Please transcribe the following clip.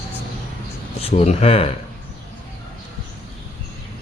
05